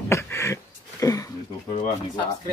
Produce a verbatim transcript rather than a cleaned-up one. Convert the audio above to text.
YouTuber wah niku.